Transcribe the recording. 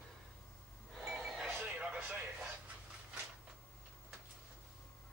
I can see it, I can see it.